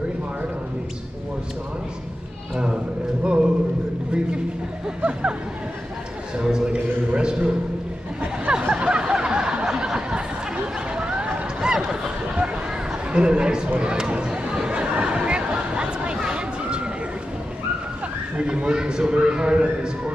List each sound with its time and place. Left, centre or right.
3.3 s a man's voice: right
6.3 s a man's voice: centre
8.5 s snicker: right
11.7 s a sound: centre
13.1 s a man's voice: right
13.7 s chatter: right
18.3 s a man's voice: right